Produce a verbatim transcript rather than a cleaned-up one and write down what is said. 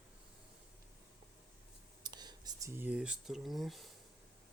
З цієї сторони.